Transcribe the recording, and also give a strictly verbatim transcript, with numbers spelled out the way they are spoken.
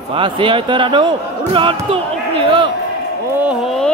បាស៊ីឲ្យទៅរ៉ាដូរ៉ាដូអុកនេះអូហូ។